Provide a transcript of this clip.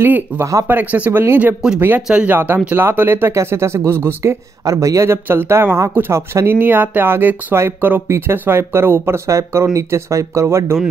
वहां पर एक्सेसिबल नहीं है जब कुछ भैया चल जाता है, हम चला तो लेते हैं कैसे तैसे घुस घुस के, और भैया जब चलता है वहां कुछ ऑप्शन ही नहीं आते, आगे स्वाइप करो, पीछे स्वाइप करो, ऊपर स्वाइप करो, नीचे स्वाइप करो, वह ढूंढ।